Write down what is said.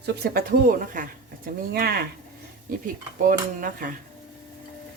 ซุปใส่ปลาทูเนาะค่ะก็จะมีง่า มีพริกป่นเนาะค่ะ